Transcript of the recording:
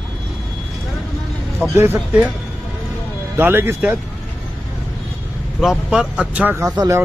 अब देख सकते हैं डाले की स्ट्रेंथ प्रॉपर अच्छा खासा लेवल।